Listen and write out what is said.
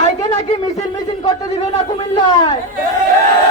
ভাইকে নাকি মিছিল মিছিল করতে দিবে না কুমিল্লায়।